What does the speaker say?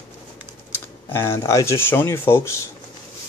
And I just shown you folks.